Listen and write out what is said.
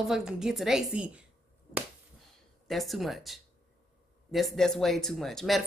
Motherfuckers can get to their seat. That's too much. That's way too much. Matter of